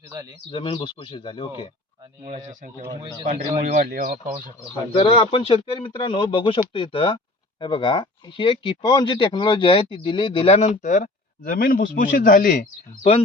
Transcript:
झाली. जमीन भुसभुशीत झाली, ओके. आणि मुळाची संख्या वाढली, पांढरी मुळी वाढली, पाहू शकतो. तर आपण शेतकरी मित्रांनो बघू शकतो इथं, हे बघा, ही एक किपॉन जी टेक्नॉलॉजी आहे ती दिल्यानंतर जमीन भुसभुशीत झाली, पण.